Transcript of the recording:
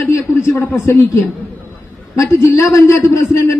കുറിച്ച് ഇവിടെ പ്രസംഗിക്കുക. മറ്റ് ജില്ലാ പഞ്ചായത്ത് പ്രസിഡന്റ്.